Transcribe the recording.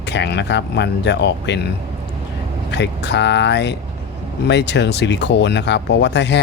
แข็งนะครับ มันจะออกเป็น คล้ายๆ ไม่เชิงซิลิโคนนะครับ เพราะว่าถ้าแห้ง